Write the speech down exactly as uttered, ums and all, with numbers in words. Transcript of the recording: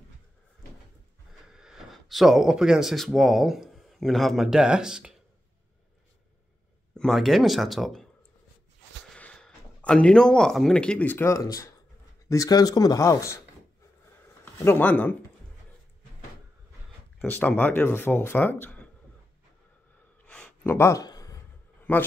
So up against this wall, I'm gonna have my desk, my gaming setup. And you know what? I'm gonna keep these curtains. These curtains come with the house. I don't mind them. I can stand back, give a full effect. Not bad.